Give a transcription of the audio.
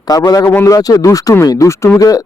তারপর দেখো বন্ধুরা আছে দুষ্টুমি, দুষ্টুমিকে।